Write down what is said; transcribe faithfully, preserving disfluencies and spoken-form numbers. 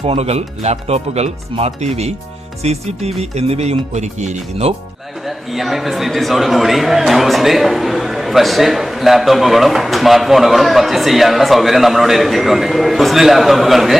ഫോണുകൾ, ലാപ്ടോപ്പുകൾ, smart T V, C C T V എന്നിവയും ഒരുക്കിയിരിക്കുന്നു. എല്ലാവിധ E M I ഫെസിലിറ്റീസോട് കൂടി യൂസ്ഡ്, ഫ്രഷ് ലാപ്ടോപ്പുകളും സ്മാർട്ട് ഫോണുകളും പർച്ചേസ് ചെയ്യാനുള്ള സൗകര്യം നമ്മളിവിടെ ഒരുക്കിയിട്ടുണ്ട്. യൂസ്ഡ് ലാപ്ടോപ്പുകൾക്ക്.